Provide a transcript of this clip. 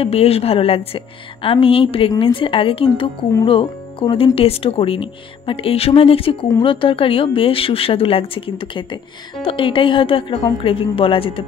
বেশ ভালো লাগছে। আমি এই প্রেগনেন্সির আগে কিন্তু কুমড়ো কোনোদিন টেস্টও করিনি, বাট এই সময় দেখছি কুমড়োর তরকারিও বেশ সুস্বাদু লাগছে কিন্তু খেতে। তো এইটাই হয়তো একরকম ক্রেভিং বলা যেতে।